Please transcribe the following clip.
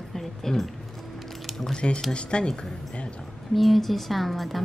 かれてる。うん。五線紙の下に来るんだよ。ミュージシャンは。